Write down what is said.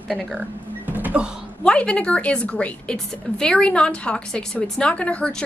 Vinegar. Oh. White vinegar is great. It's very non-toxic, so it's not gonna hurt your